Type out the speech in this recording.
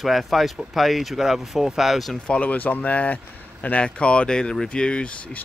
To our Facebook page, we've got over 4,000 followers on there, and our car dealer reviews. It's